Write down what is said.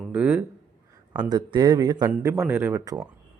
கொண்டு அந்த தேவையை கண்டிப்பாக நிறைவேற்றுவான்.